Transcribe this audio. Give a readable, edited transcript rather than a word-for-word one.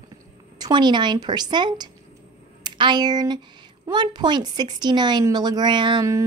29%. Iron, 1.69 milligrams.